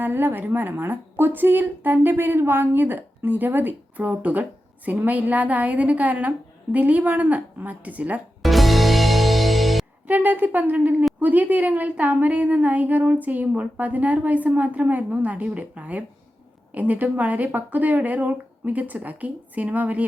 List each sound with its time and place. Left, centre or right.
0.0 s a woman's voice: right
8.4 s music: centre
10.1 s a woman's voice: right